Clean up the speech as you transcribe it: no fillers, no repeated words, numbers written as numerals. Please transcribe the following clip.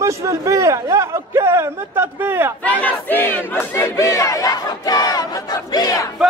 مش للبيع يا حكام التطبيع. فلسطين مش للبيع يا حكام التطبيع.